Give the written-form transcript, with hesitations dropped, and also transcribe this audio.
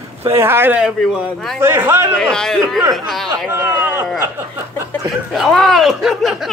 Say hi to everyone. Say hi to Say hi to everyone. Hi. Hello.